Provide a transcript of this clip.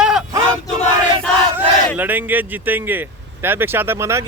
हम तुम्हारे साथ हैं. लढेंगे, जितेंगे. त्यापेक्षा आता म्हणा.